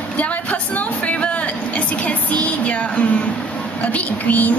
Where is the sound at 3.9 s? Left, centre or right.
Left.